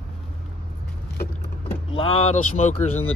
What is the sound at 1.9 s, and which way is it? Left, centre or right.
Speech, left.